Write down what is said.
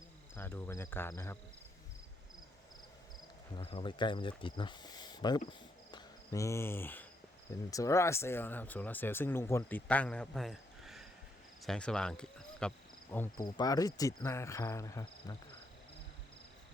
พาดูบรรยากาศนะครับ เราไปใกล้มันจะติดเนาะปึ๊บ นี่ เป็นโซลาร์เซลล์นะครับโซลาร์เซลล์ซึ่งลุงพลติดตั้งนะครับให้ แสงสว่างกับองค์ปู่ปาริจิตนาคานะครับนะ